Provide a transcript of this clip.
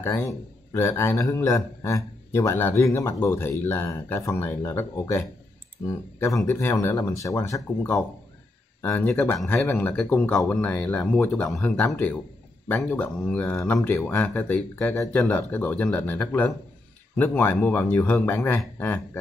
Cái RSI nó hướng lên ha. Như vậy là riêng cái mặt đồ thị là cái phần này là rất ok. Cái phần tiếp theo nữa là mình sẽ quan sát cung cầu. Như các bạn thấy rằng là cái cung cầu bên này là mua chủ động hơn 8 triệu, bán chủ động 5 triệu. Cái chênh lệch, cái độ chênh lệch này rất lớn. Nước ngoài mua vào nhiều hơn bán ra.